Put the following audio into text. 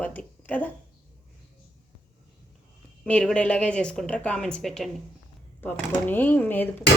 కదా. మీరు కూడా ఇలాగే చేసుకుంటారా? కామెంట్స్ పెట్టండి. పప్పుని మెదుపు.